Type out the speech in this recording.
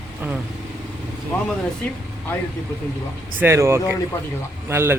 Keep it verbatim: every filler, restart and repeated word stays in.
ஆ. முகமது நசீம் ஆயிரத்தி முப்பத்தஞ்சு ரூபா. சரி, ஓகே. இதோட நிப்பாட்டிக்கலாம். நல்லது.